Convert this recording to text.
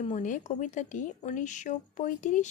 মনে কবিতাটি 1935।